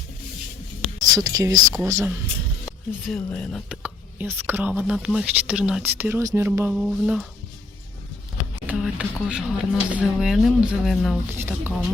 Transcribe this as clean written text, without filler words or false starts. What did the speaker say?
Сутки віскоза. Зелена така яскрава, надмех 14 розмір, бавовна. Давай також гарно з зеленим. Зелена от така.